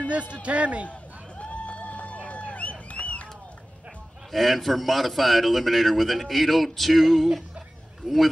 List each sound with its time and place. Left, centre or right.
0.1 s a man's voice: right
1.4 s a sound: left
4.3 s speech: centre